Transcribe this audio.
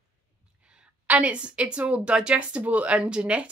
And it's all digestible and genetic.